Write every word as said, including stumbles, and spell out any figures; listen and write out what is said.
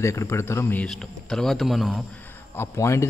ఎక్కడ పెడతారో మీ ఇష్టం. తర్వాత మనం ఆ పాయింట్.